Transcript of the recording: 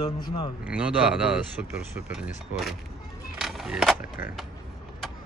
Нужна. Ну да, супер, супер, не спорю. Есть такая.